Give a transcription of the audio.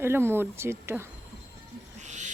এলো মসজিদটা।